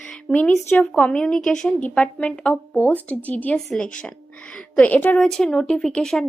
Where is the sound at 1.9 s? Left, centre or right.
Left.